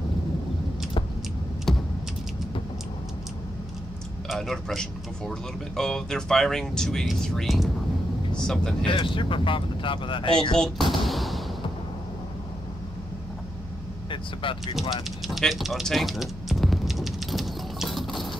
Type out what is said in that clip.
No depression. Go forward a little bit. Oh, they're firing 283. Something hit. There's super fob at the top of that hangar. Hold, hold. It's about to be flattened. Hit on tank.